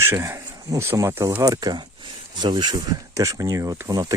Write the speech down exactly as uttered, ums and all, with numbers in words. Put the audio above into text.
Ще, ну, сама талгарка залишив теж мені, от вона в.